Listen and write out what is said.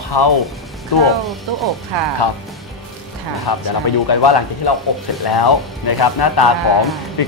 เข้าตู้อบ เข้าตู้อบค่ะ ครับ ค่ะ นะครับเดี๋ยวเราไปดูกันว่าหลังจากที่เราอบเสร็จแล้วนะครับ หน้าตาของปีก